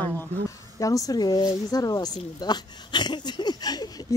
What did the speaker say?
양수리에 이사를 왔습니다.